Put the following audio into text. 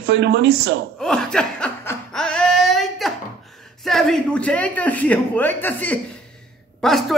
Foi numa missão. Eita! Servidor, eita, Chico, eita, se... Pastor.